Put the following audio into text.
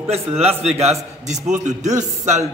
Complexe Las Vegas dispose de deux salles.